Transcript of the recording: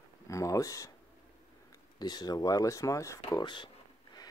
Mouse. This is a wireless mouse, of course.